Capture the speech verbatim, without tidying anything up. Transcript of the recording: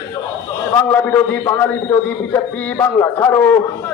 বাংলা বিরোধী, বাঙালি বিরোধী বিজেপি বাংলা ছাড়ো।